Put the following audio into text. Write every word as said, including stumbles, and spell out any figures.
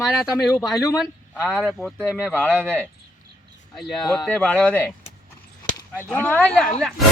માર્યા તમે એવું ભાલ્યું મન? અરે પોતે મેં ભાળ્યો છે. અલ્યા. પોતે ભાળ્યો છે. અલ્યા, અલ્યા, અલ્યા.